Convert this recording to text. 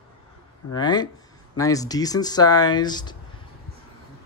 All right, nice, decent sized.